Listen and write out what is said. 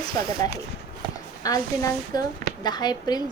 स्वागत आहे. आज दिनांक 10 एप्रिल.